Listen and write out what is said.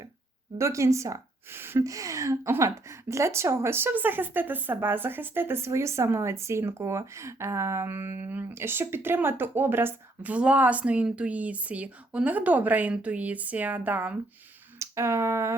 До кінця. От. Для чого? Щоб захистити себе, захистити свою самооцінку, щоб підтримати образ власної інтуїції. У них добра інтуїція, да.